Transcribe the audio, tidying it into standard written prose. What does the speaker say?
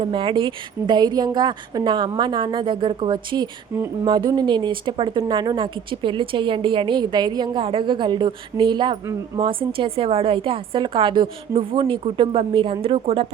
Maddy ధైర్యంగా నా అమ్మ నాన్న దగ్గరకు వచ్చి మధుని నేను ఇష్టపడుతున్నాను, నాకు ఇచ్చి పెళ్లి చేయండి అని ధైర్యంగా అడగగలడు. నీలా మోసం చేసేవాడు అయితే అస్సలు కాదు. నువ్వు నీ కుటుంబం మీరందరూ కూడా.